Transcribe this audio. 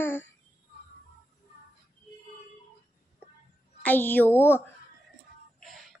අයියෝ.